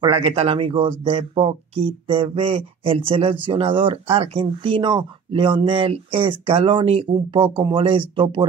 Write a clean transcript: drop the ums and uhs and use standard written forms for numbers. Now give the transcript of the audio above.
Hola, ¿qué tal amigos de Boqui TV? El seleccionador argentino Lionel Scaloni, un poco molesto por